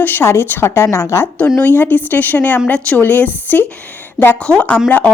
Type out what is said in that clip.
6:30 নাগাদ। তো নৈহাটি স্টেশনে আমরা চলে এসেছি। দেখো আমরা।